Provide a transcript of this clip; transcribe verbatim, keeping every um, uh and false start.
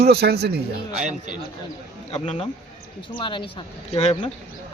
Neuro সায়েন্সে নিয়ে যাওয়া। আপনার নাম? ঝুমারানী সাঁতরা। কি হয় আপনার?